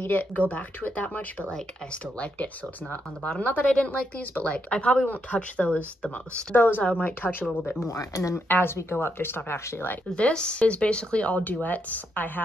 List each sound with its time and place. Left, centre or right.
0.0 s speech: left
3.7 s speech: left
4.2 s speech: left
4.5 s speech: left
6.5 s speech: left
6.8 s speech: left
7.8 s speech: left
8.5 s speech: left
10.1 s speech: left